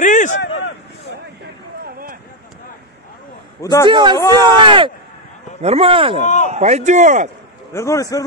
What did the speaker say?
Гриш! Удар! Сделай, сделай! Нормально! Пойдет! Вернулись, вернулись.